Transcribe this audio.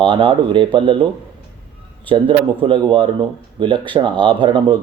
ఆనాడు రేపల్లెలో చంద్రముఖులగు వారును విలక్షణ ఆభరణములు.